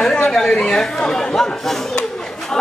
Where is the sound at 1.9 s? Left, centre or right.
Centre.